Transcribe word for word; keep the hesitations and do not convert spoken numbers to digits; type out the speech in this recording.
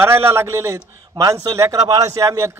मरायला लागलेले आहेत माणसं, लेकरा बाळाशी आम्ही.